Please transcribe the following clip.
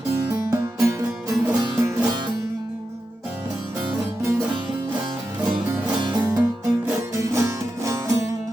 (no speech)